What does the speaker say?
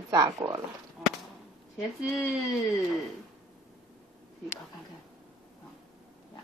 炸过了。哦，茄子，自己烤看看。好。